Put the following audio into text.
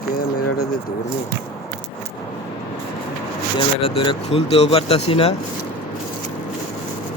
ক্যামেরাটা যে ধরবো, ক্যামেরা ধরে খুলতেও পারতাছি না।